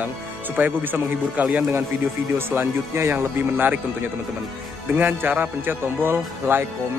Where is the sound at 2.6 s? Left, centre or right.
Right.